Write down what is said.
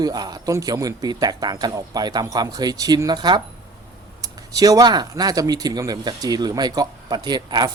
ต้นเขียวหมื่นปีแตกต่างกันออกไปตามความเคยชินนะครับ เชื่อว่าน่าจะมีถิ่นกำเนิดมาจากจีนหรือไม่ก็ประเทศแอฟ